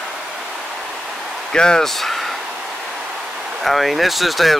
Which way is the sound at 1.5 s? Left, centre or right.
Centre.